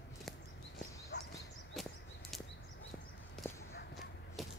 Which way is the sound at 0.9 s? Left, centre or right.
Centre.